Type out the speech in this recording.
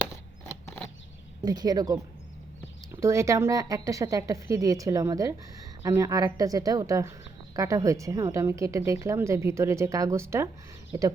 দেখি এরকম। তো এটা আমরা একটার সাথে একটা ফ্রি দিয়েছিল আমাদের। আমি আর একটা যেটা ওটা কাটা হয়েছে, হ্যাঁ, ওটা আমি কেটে দেখলাম যে ভিতরে যে কাগজটা এটা।